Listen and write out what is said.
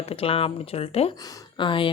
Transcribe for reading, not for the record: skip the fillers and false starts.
பார்த்துக்கலாம் அப்படின்னு சொல்லிட்டு.